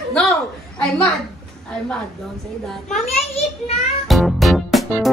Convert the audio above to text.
No! I'm mad. I'm mad. Don't say that. Mommy, I eat na.